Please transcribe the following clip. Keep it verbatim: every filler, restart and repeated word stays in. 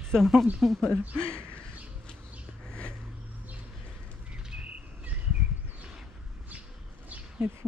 So I don't know what. It's